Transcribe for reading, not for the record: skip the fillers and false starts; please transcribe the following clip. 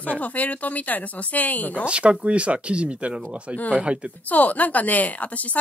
そうそう、フェルトみたいなその繊維の。なんか四角いさ、生地みたいなのがさ、いっぱい入ってて。そう、なんかね、私。